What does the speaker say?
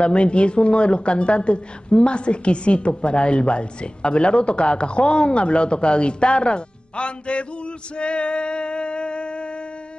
Y es uno de los cantantes más exquisitos para el valse. Abelardo tocaba cajón, Abelardo tocaba guitarra. Pan de dulce.